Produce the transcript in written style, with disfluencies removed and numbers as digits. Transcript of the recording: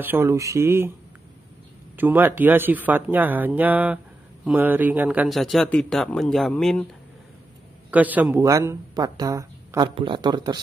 Solusi, cuma dia sifatnya hanya meringankan saja, tidak menjamin kesembuhan pada karburator tersebut.